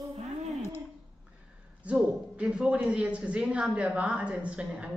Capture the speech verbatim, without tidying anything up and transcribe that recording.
So, den Vogel, den Sie jetzt gesehen haben, der war, als er ins Training